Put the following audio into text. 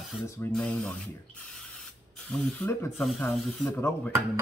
So this remain on here. When you flip it, sometimes you flip it over and it